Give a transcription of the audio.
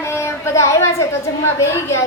અને બધા આવ્યા છે તો જમવા બેસી ગયા.